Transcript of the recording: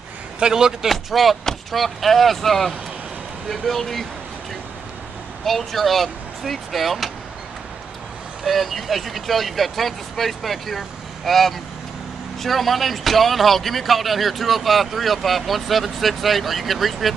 Take a look at this truck. This truck has the ability to hold your seats down. And as you can tell, you've got tons of space back here. Cheryl, my name's John Hall. Give me a call down here, 205-305-1768, or you can reach me at